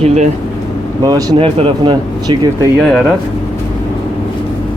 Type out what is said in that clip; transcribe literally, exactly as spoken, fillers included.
Şekilde lavaşın her tarafına çiğ köfteyi yayarak.